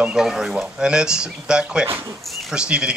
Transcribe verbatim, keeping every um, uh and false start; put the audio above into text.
Don't go very well. And it's that quick for Stevie to